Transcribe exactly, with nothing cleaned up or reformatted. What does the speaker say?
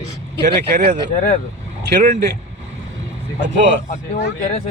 ಕೆರೆ ಕೆರೆ ಅದು. ಕೆರೆ ಅದು. ಚರಂಡಿ. ಅಪ್ಪು. ಹದಿನೇಳು ಕೆರೆ.